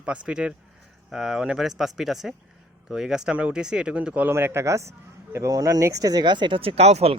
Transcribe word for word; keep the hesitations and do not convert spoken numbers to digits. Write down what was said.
পাঁচ ফিটের on average পাঁচ ফিট আছে। তো এই গাছটা আমরা উঠেছি, এটা কিন্তু কলমের একটা গাছ। এবং ওনার নেক্সটে যে গাছ, এটা হচ্ছে কাউ ফল।